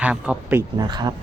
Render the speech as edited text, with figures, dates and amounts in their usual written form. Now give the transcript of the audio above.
ข้ามก็ปิดนะครับ